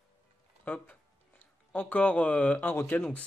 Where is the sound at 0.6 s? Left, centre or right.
Left.